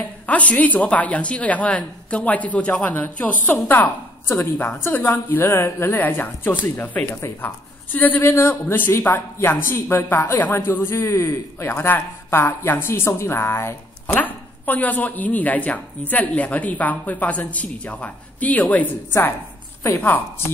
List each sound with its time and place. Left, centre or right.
0.3 s a woman's voice: centre
14.1 s speech: left
20.0 s speech: left